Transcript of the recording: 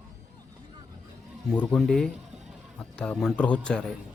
ಮುರುಗುಂಡಿ ಮತ್ತು ಮಂಟ್ರ ಹುಚ್ಚ ರೀ.